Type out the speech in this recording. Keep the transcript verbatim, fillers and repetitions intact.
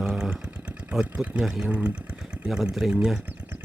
Output niya, yung pinaka-drain niya.